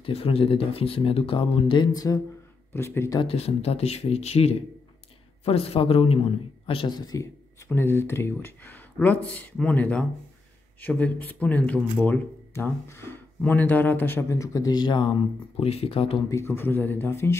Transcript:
De frunze de dafin să-mi aducă abundență, prosperitate, sănătate și fericire, fără să fac rău nimănui. Așa să fie. Spune de 3 ori. Luați moneda și o veți pune într-un bol, da? Moneda arată așa pentru că deja am purificat-o un pic în frunza de dafin.